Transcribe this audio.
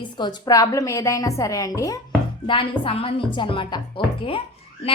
తీసుకోవచ్చు. ప్రాబ్లం ఏదైనా సరే అండి, దానికి సంబంధించి అనమాట. ఓకే.